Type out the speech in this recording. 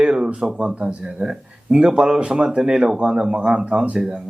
வருஷம் உட்காந்து தான் செய்தார். இங்கே பல வருஷமாக திண்ணையில் உட்காந்த மகான் தான் செய்தாங்க.